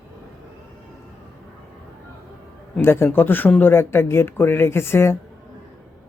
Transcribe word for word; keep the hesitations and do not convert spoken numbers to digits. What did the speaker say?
দেখেন কত সুন্দর একটা গেট করে রেখেছে।